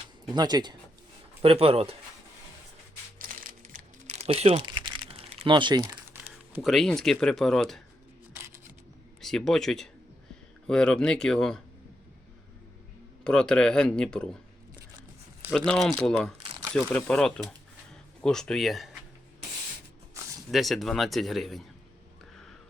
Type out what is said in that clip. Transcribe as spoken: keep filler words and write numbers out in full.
Значить, препарат. Ось о, наш український препарат. Всі бачать, виробник його Протреагент Дніпро. Одна ампула цього препарату коштує десять-дванадцять гривень.